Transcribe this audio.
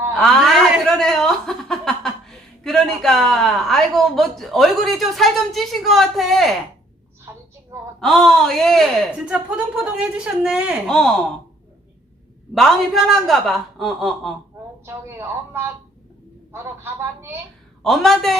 아, 네. 그러네요. 그러니까 아이고 뭐 얼굴이 좀 살 좀 찌신 것 같아. 살이 찐 것 같아. 어, 예. 진짜 포동포동해지셨네. 어. 마음이 편한가 봐. 어. 저기 엄마 보러 가봤니? 엄마한테.